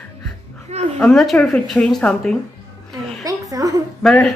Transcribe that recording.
I'm not sure if it changed something. I don't think so. But